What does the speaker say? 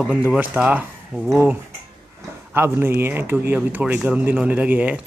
बंदोबस्त था वो अब नहीं है, क्योंकि अभी थोड़े गर्म दिन होने लगे हैं।